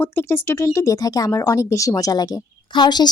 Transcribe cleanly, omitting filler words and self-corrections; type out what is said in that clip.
প্রত্যেকটা স্টুডেন্টই দিয়ে থাকে, আমার অনেক বেশি মজা লাগে। খাওয়ার শেষে।